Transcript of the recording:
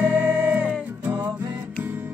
তবে।